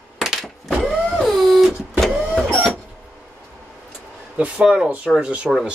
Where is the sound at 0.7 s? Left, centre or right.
Centre.